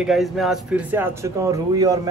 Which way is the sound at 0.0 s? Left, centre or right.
Centre.